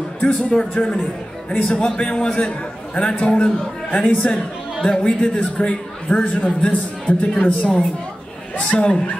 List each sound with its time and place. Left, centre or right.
0.2 s a man's voice: left
4.8 s a man's voice: centre
6.1 s a man's voice: left
7.3 s a man's voice: centre